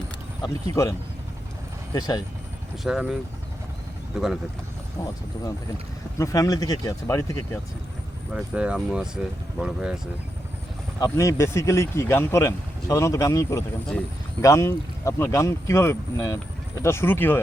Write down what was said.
আপনি কি করেন পেশায়? পেশায় আমি দোকানে থাকি। ও আচ্ছা, দোকানে থাকেন। আপনার ফ্যামিলি থেকে কে আছে, বাড়ি থেকে কে আছে? বাড়িতে আম্মু আছে, বড় ভাই আছে। আপনি বেসিক্যালি কি গান করেন? সাধারণত গানই করে থাকেন, তাই না? জি। গান, আপনার গান কিভাবে, মানে এটা শুরু কিভাবে?